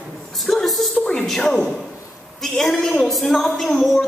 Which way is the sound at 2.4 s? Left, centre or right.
Centre.